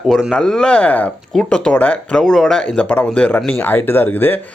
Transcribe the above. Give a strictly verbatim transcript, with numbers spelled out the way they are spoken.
ஒரு நல்ல கூட்டத்தோட க்ரௌடோட இந்த படம் வந்து ரன்னிங் ஆகிட்டு தான் இருக்குது.